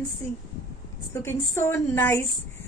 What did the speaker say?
See, it's looking so nice.